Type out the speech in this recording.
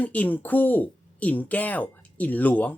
อินคู่ อินแก้ว อินหลวง